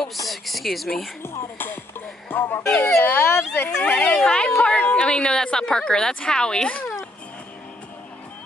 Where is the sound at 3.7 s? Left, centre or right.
Left.